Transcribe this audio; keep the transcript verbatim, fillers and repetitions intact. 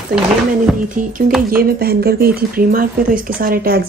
तो ये मैंने ली थी क्योंकि ये मैं पहन कर गई थी प्रीमार्क पे, तो इसके सारे टैग्स।